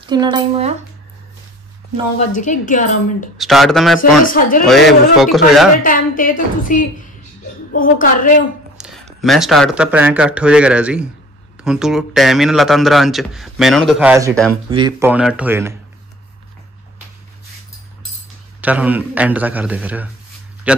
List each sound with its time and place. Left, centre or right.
0.0 s speech: centre
2.1 s a woman's voice: left
3.3 s speech: centre
4.3 s a woman's voice: left
4.6 s speech: centre
5.8 s a woman's voice: left
9.2 s speech: centre
18.6 s a man's voice: centre